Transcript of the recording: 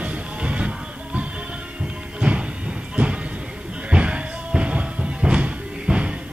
Very nice. One more.